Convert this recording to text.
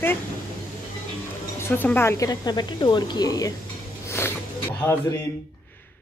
इसको संभाल के रखना बेटा, डोर की है ये। हाजरीन।